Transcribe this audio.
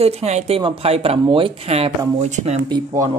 គឺថ្ងៃទី26ខែ6ឆ្នាំ